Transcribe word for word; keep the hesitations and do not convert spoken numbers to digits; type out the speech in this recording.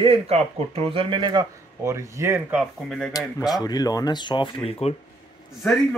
ये इनका आपको ट्राउजर मिलेगा और ये इनका आपको मिलेगा इनका मसूरी लॉन है, सॉफ्ट बिल्कुल। जरी।